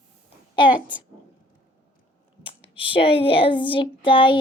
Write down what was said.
Evet. Şöyle azıcık daha.